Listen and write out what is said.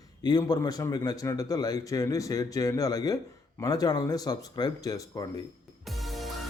ఈ ఇన్ఫర్మేషన్ మీకు నచ్చినట్టయితే లైక్ చేయండి, షేర్ చేయండి, అలాగే మన ఛానల్ని సబ్స్క్రైబ్ చేసుకోండి.